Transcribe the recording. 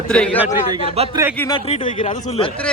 பர்த்டேக்கு என்ன ட்ரீட் வைக்கிற? பர்த்டேக்கு என்ன ட்ரீட் வைக்கிற? அது சொல்லு.